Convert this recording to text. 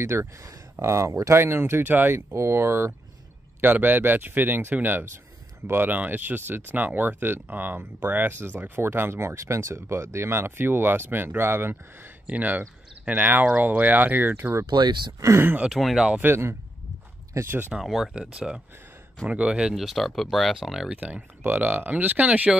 Either we're tightening them too tight or got a bad batch of fittings, who knows. But it's not worth it. Brass is like 4 times more expensive, but the amount of fuel I spent driving, you know, an hour all the way out here to replace a $20 fitting, it's just not worth it. So I'm gonna go ahead and just start put brass on everything. But I'm just kind of showing.